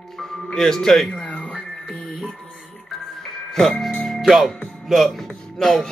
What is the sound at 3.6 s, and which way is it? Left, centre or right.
Music, centre.